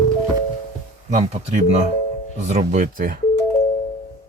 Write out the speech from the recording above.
Нам потрібно зробити.